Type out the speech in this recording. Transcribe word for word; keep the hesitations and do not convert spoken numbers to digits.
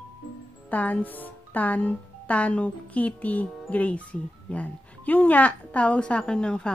Tans, Tan, Tanu, Kitty, Gracie. Yan. Yung nya, tawag sa akin ng family.